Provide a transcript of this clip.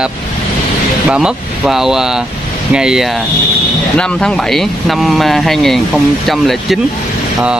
Bà mất vào ngày 5 tháng 7 năm 2009.